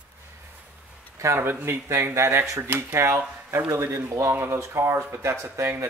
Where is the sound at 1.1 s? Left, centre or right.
Right.